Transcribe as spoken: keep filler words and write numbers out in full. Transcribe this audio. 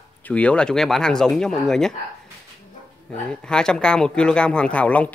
Chủ yếu là chúng em bán hàng giống nhé mọi người nhé. Đấy, hai trăm k một ki lô gam hoàng thảo long.